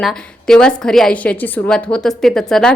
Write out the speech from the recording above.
ना, तेव्हाच खरी आयुष्याची सुरुवात होत असते. तर चला.